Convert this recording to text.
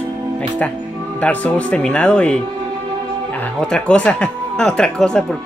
Ahí está. Dark Souls terminado y otra cosa, otra cosa.